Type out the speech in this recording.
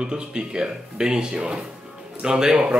Bluetooth speaker. Benissimo. Lo andremo a provare.